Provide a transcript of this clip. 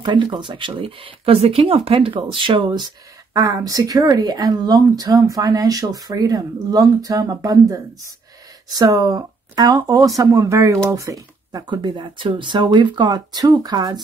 Pentacles, actually, because the King of Pentacles shows security and long-term financial freedom, long-term abundance. So, or someone very wealthy. That could be that too. So we've got two cards.